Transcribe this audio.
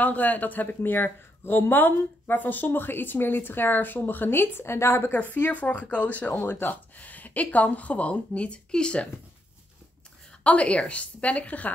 Genre, dat heb ik meer roman, waarvan sommige iets meer literair, sommige niet. En daar heb ik er 4 voor gekozen, omdat ik dacht, ik kan gewoon niet kiezen. Allereerst ben ik gegaan.